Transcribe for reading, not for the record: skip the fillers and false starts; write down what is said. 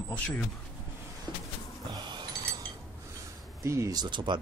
I'll show you them. These little bad